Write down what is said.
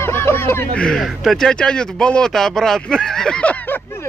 Да тебя тянет в болото обратно.